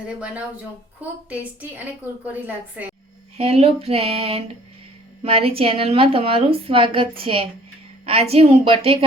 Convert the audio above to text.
ઘરે બનાવજો, ખૂબ ટેસ્ટી અને કુરકુરી લાગશે. હેલો ફ્રેન્ડ, મારી ચેનલમાં તમારું સ્વાગત છે. આજે હું બટેકા